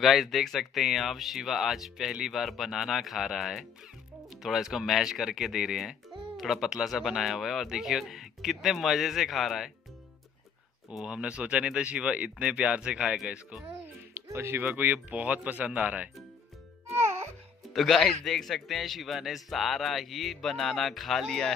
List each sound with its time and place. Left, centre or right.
0.0 s a man's voice: centre
11.0 s speech: centre
14.1 s a sound: right
14.6 s speech: right
16.8 s music: right
17.7 s a man's voice: centre